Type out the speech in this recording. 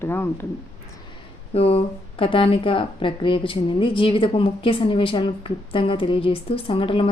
ఉంటుంది. సో కథానిక ప్రక్రియకు చెందింది. జీవితపు ముఖ్య సన్నివేశాలను క్లుప్తంగా తెలియజేస్తూ సంఘటనల.